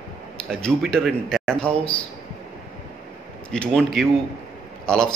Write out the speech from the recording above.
A Jupiter in 10th house, it won't give all of